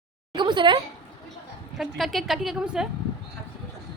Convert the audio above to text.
কেমন রে? কাকি, কাকি কেমন?